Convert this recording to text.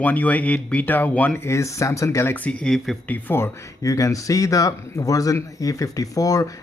One UI 8 Beta 1 is Samsung Galaxy A54. You can see the version A54.